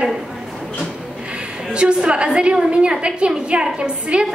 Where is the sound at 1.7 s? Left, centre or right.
Right.